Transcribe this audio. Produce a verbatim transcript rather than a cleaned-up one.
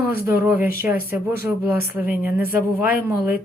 Здоров'я, щастя, Божого благословення. Не забуваємо молитися.